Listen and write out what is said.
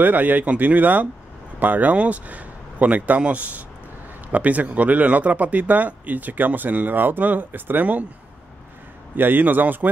Ver, ahí hay continuidad. Apagamos, conectamos la pinza de cocodrilo en la otra patita y chequeamos en el otro extremo. Y ahí nos damos cuenta.